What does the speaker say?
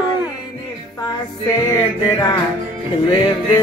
If I said that I could live this.